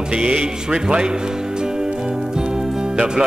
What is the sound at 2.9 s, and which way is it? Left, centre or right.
Speech, right.